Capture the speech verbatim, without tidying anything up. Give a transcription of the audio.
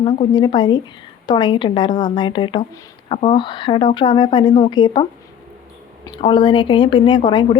കുഞ്ഞിന് പനി തുടങ്ങിയിട്ടുണ്ടായിരുന്നു നന്നായിട്ട് കേട്ടോ. അപ്പോൾ ഡോക്ടർ ആമയെ പനി നോക്കിയപ്പം ഉള്ളതിനെ കഴിഞ്ഞ് പിന്നെ കുറേയും കൂടി.